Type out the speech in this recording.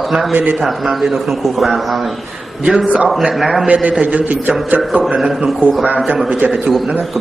អាត្មាមានន័យថាអាត្មាមាននៅក្នុងខួរក្បាលហើយយើងស្អប់អ្នកណាមានន័យថាយើងចិញ្ចឹមចិត្តទុកនៅក្នុងខួរក្បាលអញ្ចឹងមកវាចិត្តតែជួបហ្នឹង។